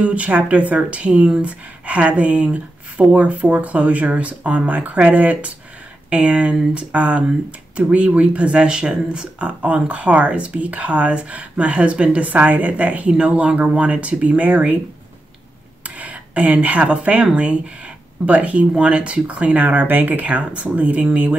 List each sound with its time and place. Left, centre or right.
0.0 s speech: right
9.4 s speech: right
15.8 s a sound: right
16.8 s speech: right
18.2 s speech: right